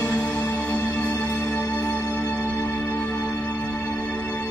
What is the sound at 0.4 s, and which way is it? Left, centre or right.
Music, left.